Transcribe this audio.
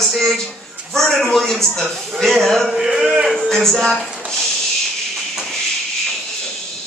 Stage, Vernon Williams the Fifth, and Zach.